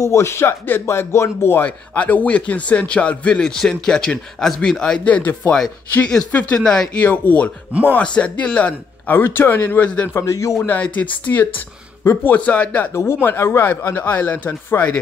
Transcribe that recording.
Who was shot dead by a gunboy at the Wake in Central Village, St. Catherine, has been identified. She is 59-year-old Marcia Dillon, a returning resident from the United States. Reports are that the woman arrived on the island on Friday.